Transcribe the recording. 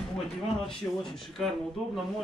Ой, диван вообще очень шикарно, удобно.